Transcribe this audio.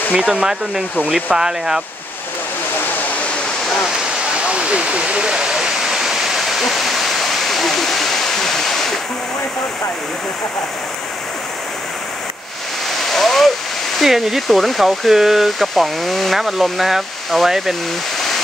มีต้นไม้ต้นหนึ่งสูงลิบฟ้าเลยครับ ที่เห็นอยู่ที่ตูดนั้นเขาคือกระป๋องน้ำอัดลมนะครับ เอาไว้เป็น